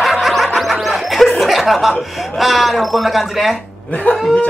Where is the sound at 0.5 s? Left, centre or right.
Centre.